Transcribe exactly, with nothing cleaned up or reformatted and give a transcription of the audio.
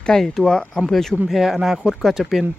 ใกล้ตัวอำเภอชุมแพอนาคตก็จะเป็น